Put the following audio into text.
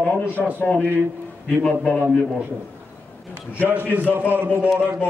Шахсони ҳимматбаланд мебошад. Ҷашни Зафар муборак.